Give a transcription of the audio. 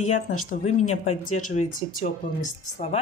Приятно, что вы меня поддерживаете теплыми словами.